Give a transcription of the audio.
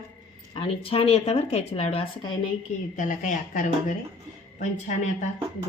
आणि छान येतात बरं का याचे लाडू, असं काही नाही की त्याला काही आकार वगैरे, पण छान येतात.